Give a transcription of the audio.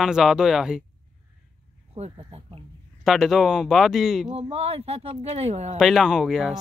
آزاد ہویا سی؟ کوئی پتہ کوئی نہیں۔ تہاڈے توں بعد ای؟ اوہ بعد، ساتھوں اگے دا ای ہویا۔ پہلاں ہو گیا۔